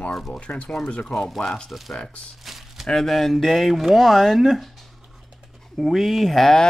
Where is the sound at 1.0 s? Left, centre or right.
Centre.